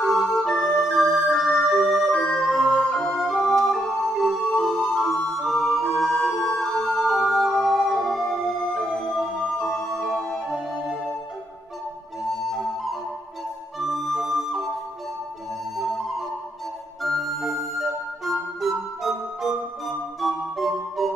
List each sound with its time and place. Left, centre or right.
0.0 s organ: centre
4.5 s music: centre
12.3 s flute: centre
17.0 s music: centre